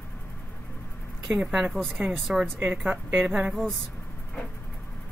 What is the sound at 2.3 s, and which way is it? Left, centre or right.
Speech, centre.